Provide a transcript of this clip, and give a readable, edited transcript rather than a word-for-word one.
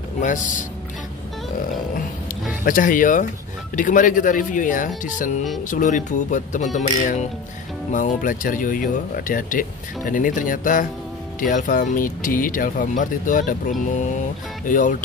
Mas Cahyo. Jadi kemarin kita review ya, desain 10.000 buat teman-teman yang mau belajar yoyo, adik-adik. Dan ini ternyata di Alfamidi, di Alfamart itu ada promo yoyo.